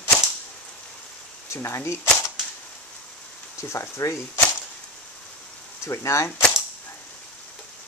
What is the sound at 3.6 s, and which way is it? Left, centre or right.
Speech, left.